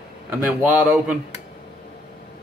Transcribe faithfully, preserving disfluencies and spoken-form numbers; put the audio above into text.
And then wide open.